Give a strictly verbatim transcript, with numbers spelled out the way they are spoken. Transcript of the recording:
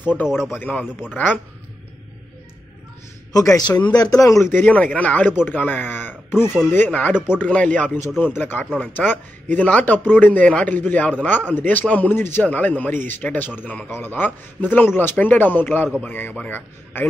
ஃபோட்டோவோட பார்த்தீங்கன்னா வந்து போடுறேன். ஓகே, ஸோ இந்த இடத்துல உங்களுக்கு தெரியும்னு நினைக்கிறேன், நான் ஆடு போட்டுக்கான ப்ரூஃப் வந்து நான் ஆடு போட்டிருக்கேனா இல்லையா அப்படின்னு சொல்லிட்டு உங்க இடத்துல காட்டணும்னு நினச்சேன். இது not approved, இந்த not eligible ஆகுதுன்னா அந்த டேஸ்லாம் முடிஞ்சிடுச்சு, அதனால இந்த மாதிரி ஸ்டேட்டஸ் வருது நமக்கு, அவ்வளோதான். இந்த இடத்துல உங்களுக்கு நான் ஸ்பெண்டட் அமௌண்ட்லாம் இருக்கும் பாருங்க, இங்கே பாருங்க.